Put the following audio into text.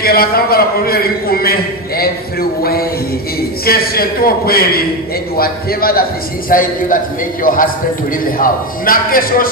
Eke laKalunga lokolulyo li mu kume. Everywhere he is. Keshe tuu opo e li. And whatever that is inside you that make your husband to leave the house. Nakeshe.